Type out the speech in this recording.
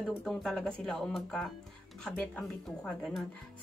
Magkadugtong talaga sila o magkakabit ang bituka, ganun.